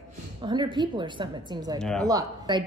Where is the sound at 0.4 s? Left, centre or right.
Centre.